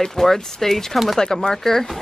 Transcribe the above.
Whiteboards. They each come with like a marker.